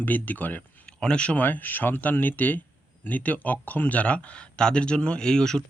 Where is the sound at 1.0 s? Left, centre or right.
Left.